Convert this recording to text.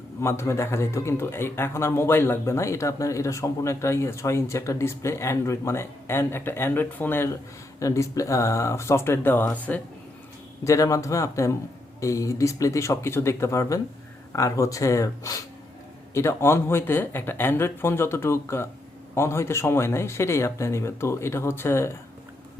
মাধ্যমে দেখা যেত, কিন্তু এখন আর মোবাইল লাগবে না। এটা আপনার, এটা সম্পূর্ণ একটা 6 ইঞ্চি একটা ডিসপ্লে, অ্যান্ড্রয়েড মানে একটা অ্যান্ড্রয়েড ফোনের ডিসপ্লে সফটওয়্যার দেওয়া আছে, যেটার মাধ্যমে আপনি এই ডিসপ্লেতেই সব কিছু দেখতে পারবেন। আর হচ্ছে এটা অন হইতে একটা অ্যান্ড্রয়েড ফোন যতটুকু অন হইতে সময় নেয় সেটাই আপনি নেবেন। তো এটা হচ্ছে।